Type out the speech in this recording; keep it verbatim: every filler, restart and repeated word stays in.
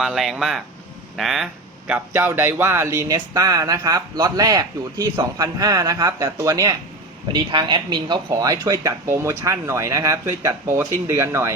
มาแรงมากนะ กับเจ้าไดว่ารีเนสตานะครับล็อตแรกอยู่ที่ สองพันห้าร้อย นะครับ แต่ตัวเนี้ยพอดีทางแอดมินเขาขอให้ช่วยจัดโปรโมชั่นหน่อยนะครับ ช่วยจัดโปรสิ้นเดือนหน่อย